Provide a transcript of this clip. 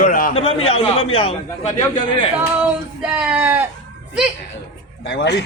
နှစ်ဖက်မရဘူး၊ နှစ်ဖက်မရဘူး။ တယောက်ကျန်သေးတယ်။ 30။ နိုင်ပါပြီ။